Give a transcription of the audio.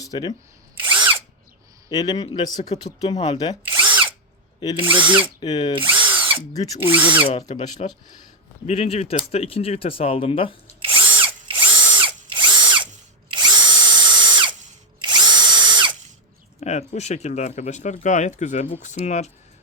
Göstereyim. Elimle sıkı tuttuğum halde elimde bir güç uyguluyor arkadaşlar. Birinci viteste, ikinci vitese aldığımda evet, bu şekilde arkadaşlar, gayet güzel. Bu kısımlar